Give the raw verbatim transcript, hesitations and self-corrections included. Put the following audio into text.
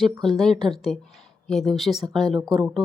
फलदायी ठरते. या दिवशी सकाळी लवकर उठून.